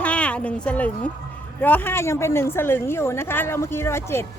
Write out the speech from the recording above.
5 1 สลึง รอ5ยังเป็น1 สลึงอยู่นะคะ เราเมื่อกี้รอ7